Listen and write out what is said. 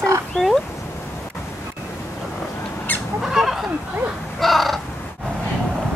Some fruit? Let's get some fruit.